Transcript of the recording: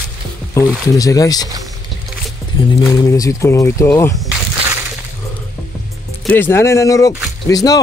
Oh, ito na siya guys. Tinaniman namin ng sweet corn. Oh, ito oh. Chris, nanay nanurok. Chris no.